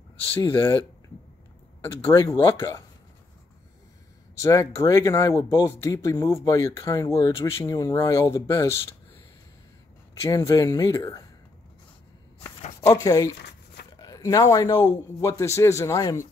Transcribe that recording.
See that? That's Greg Rucka. Zach, Greg and I were both deeply moved by your kind words, wishing you and Rye all the best. Jan Van Meter. Okay, now I know what this is, and I am